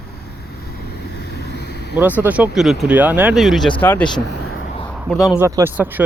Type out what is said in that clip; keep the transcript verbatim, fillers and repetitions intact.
Burası da çok gürültülü ya. Nerede yürüyeceğiz kardeşim? Buradan uzaklaşsak şöyle.